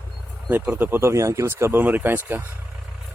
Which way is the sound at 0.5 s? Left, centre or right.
Right.